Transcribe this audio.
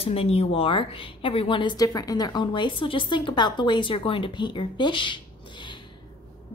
Than you are. Everyone is different in their own way, so just think about the ways you're going to paint your fish.